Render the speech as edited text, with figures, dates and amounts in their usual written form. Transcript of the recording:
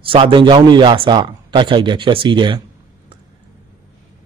စာသင်ကျောင်းတွေအစတိုက်ခိုက်တယ်ဖျက်ဆီးတယ်။